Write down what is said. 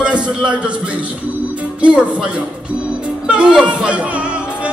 Blessed lighters, please. More fire. More fire.